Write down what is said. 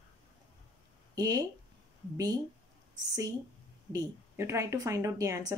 A, B, C, D. You try to find out the answer.